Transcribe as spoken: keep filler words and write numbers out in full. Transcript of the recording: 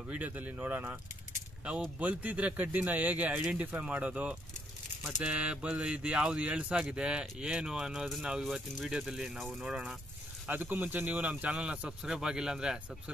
ವಿಡಿಯೋದಲ್ಲಿ ನೋಡೋಣ. ನಾವು ಬಲ್ತಿದ್ರೆ ಕಡ್ಡಿನ ಹೇಗೆ ಐಡೆಂಟಿಫೈ ಮಾಡೋದು, ಮತ್ತು ಬಲ್ ಇದು ಯಾವುದು ಎಳ್ಸಾಗಿದೆ ಏನು ಅನ್ನೋದನ್ನ ನಾವು ಇವತ್ತಿನ ವಿಡಿಯೋದಲ್ಲಿ ನಾವು ನೋಡೋಣ. ಅದಕ್ಕೂ ಮುಂಚೆ ನೀವು ನಮ್ಮ ಚಾನಲ್ನ ಸಬ್ಸ್ಕ್ರೈಬ್ ಆಗಿಲ್ಲ ಅಂದರೆ ಸಬ್ಸ್ಕ್ರೈಬ್.